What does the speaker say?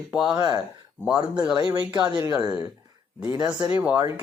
மருந்துகளை வைக்காதீர்கள். தினசரி வாழ்க்கை.